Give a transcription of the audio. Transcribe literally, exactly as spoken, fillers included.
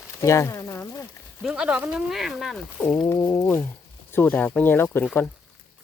ยาย หน้าน้ำเลยดึงเอาดอกมันงามๆนั่น โอ้ย สู้ดากไปไงเราขึ้นก่อน